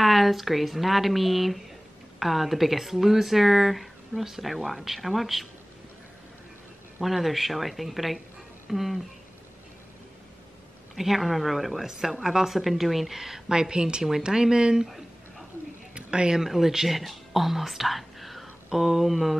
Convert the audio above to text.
Grey's Anatomy, The Biggest Loser. What else did I watch? I watched one other show, I think, but I can't remember what it was. So I've also been doing my painting with Diamond. I am legit almost done. Almost.